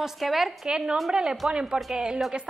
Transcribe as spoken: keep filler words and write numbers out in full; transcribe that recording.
Que ver qué nombre le ponen, porque lo que está